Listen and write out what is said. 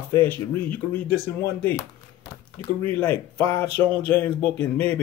Fast you read. You can read this in one day. You can read like 5 Shawn James book in maybe